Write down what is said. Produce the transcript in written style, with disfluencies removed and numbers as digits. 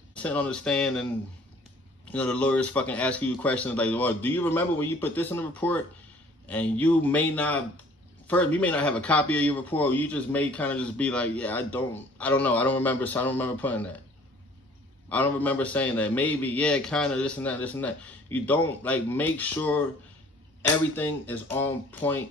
Sitting on the stand and, you know, the lawyers fucking ask you questions like, well, do you remember when you put this in the report? And you may not, first, you may not have a copy of your report. You just may kind of just be like, yeah, I don't know. I don't remember, so I don't remember putting that. I don't remember saying that. Maybe, yeah, kind of this and that, this and that. You don't, like, make sure everything is on point.